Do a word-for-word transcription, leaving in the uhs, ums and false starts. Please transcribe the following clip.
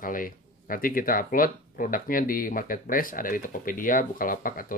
Kalay. Nanti kita upload produknya di marketplace, ada di Tokopedia, Bukalapak, atau